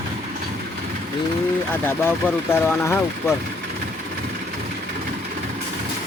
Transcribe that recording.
એ આ ધાબા ઉપર ઉતારવાના. હા, ઉપર.